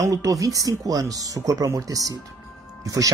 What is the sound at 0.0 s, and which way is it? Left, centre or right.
Speech, right.